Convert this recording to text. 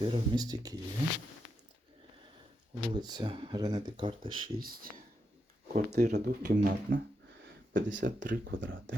В місті Києві, вулиця Рене Декарта, 6, квартира двохкімнатна, 53 квадрати.